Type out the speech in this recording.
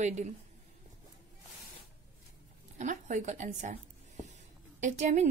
দিম। আমাৰ হৈ গ'ল এনচাৰ। এতিয়া আমি।